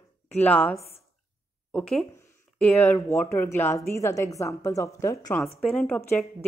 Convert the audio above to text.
glass, okay, air, water, glass. These are the examples of the transparent object.